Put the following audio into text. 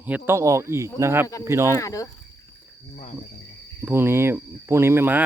เห็ดต้องออกอีกนะครับ พี่น้อง พรุ่งนี้ไม่มา